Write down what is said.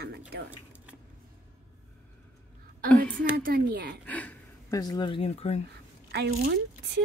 I'm adorable. Oh, it's not done yet. There's a little unicorn. I want to.